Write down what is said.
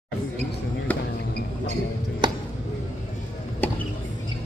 Celle-là est en montée.